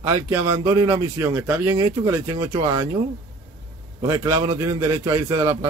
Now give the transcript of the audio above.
Al que abandone una misión, está bien hecho que le echen 8 años. Los esclavos no tienen derecho a irse de la